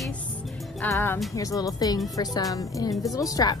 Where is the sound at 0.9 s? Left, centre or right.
Left.